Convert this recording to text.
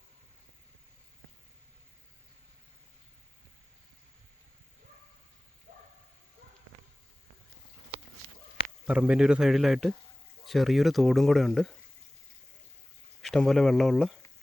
പറമ്പിന്റെ ഒരു സൈഡിലായിട്ട് ചെറിയൊരു തോടും കൂടെ ഉണ്ട്. ഇഷ്ടംപോലെ വെള്ളമുള്ള.